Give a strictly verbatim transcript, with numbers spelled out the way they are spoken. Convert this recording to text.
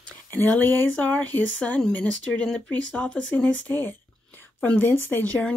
And Eleazar his son ministered in the priest's office in his stead. From thence they journeyed.